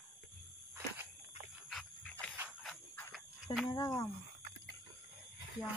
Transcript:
Ternyata kamu yang